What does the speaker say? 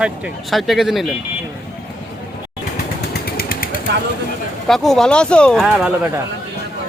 60 টাকা কেজি নিলেন। কাকু ভালো আছো? হ্যাঁ, ভালো বেটা।